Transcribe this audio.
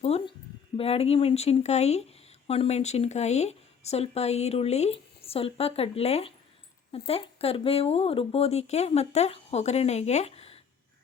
Spoon Byadgi ಮೆಣಸಿನ್ಕಾಯಿ, ಒಣಮೆಣ್ಸಿನ್ಕಾಯಿ, ಸ್ವಲ್ಪ ಈರುಳ್ಳಿ, ಸ್ವಲ್ಪ ಕಡಲೆ ಮತ್ತು ಕರಿಬೇವು ರುಬ್ಬೋದಕ್ಕೆ ಮತ್ತು ಒಗ್ಗರಣೆಗೆ.